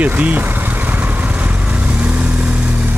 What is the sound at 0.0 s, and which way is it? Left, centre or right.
Speech, right.